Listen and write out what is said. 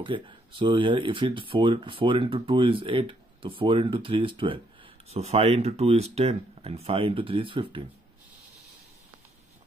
Okay, so here if it 4 into 2 is 8, so 4 into 3 is 12. So 5 into 2 is 10 and 5 into 3 is 15.